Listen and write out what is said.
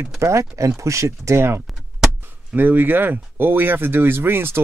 Back and push it down. There we go. All we have to do is reinstall.